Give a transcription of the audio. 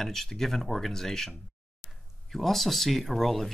Manage the given organization. You also see a role of